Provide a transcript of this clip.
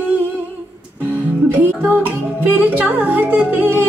भी तो फिर चाहत।